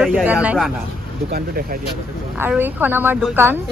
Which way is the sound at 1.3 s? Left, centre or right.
Right.